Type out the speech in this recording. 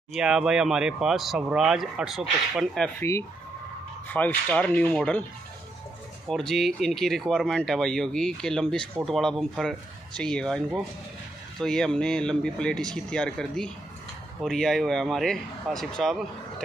यह है भाई हमारे पास Swaraj 855 FE 5 star new model. और जी इनकी रिक्वायरमेंट है भाइयों की कि लंबी सपोर्ट वाला बम्पर चाहिएगा इनको, तो ये हमने लंबी प्लेट इसकी तैयार कर दी। और ये आए हुए हमारे आसिफ साहब।